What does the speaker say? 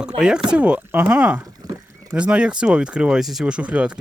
А як це во? Ага. Не знаю, як це во відкривається, ці шуфлядки.